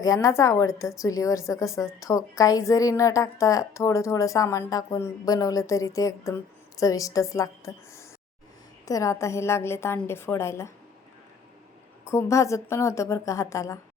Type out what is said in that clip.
सगळ्यांनाच आवडतं चुलीवरचं. कसं काही जरी न टाकता थोडं थोडं सामान टाकून बनवलं तरी ते एकदम चविष्टच लागतं. तर आता हे लागलेत अंडे फोडायला. खूप भाजत पण होतं बरं का हाताला.